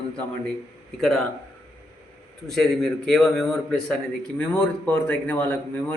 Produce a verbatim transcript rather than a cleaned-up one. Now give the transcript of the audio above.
పొందుతామండి. ఇక్కడ చూసేది మీరు కేవా మెమోరీ ప్లస్ అనేది మెమోరీ పవర్ తగ్గిన వాళ్ళకు మెమోరీ.